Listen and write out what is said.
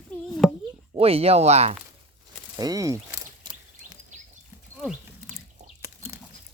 โอ้ย อย่าว่า เฮ้ย